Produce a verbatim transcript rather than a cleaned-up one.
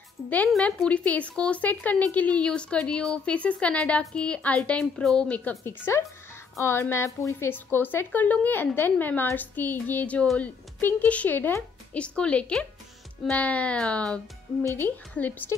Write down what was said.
Then मैं पूरी face को सेट करने के लिए यूज़ कर रही हूँ फेसेस कनाडा की अल्टाइम pro makeup fixer और मैं पूरी फेस को सेट कर लूँगी। एंड then मैं मार्स की ये जो पिंकी शेड है इसको लेके मैं आ, मेरी लिपस्टिक।